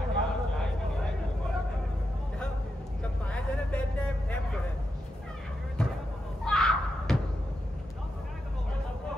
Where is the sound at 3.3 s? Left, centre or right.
Centre.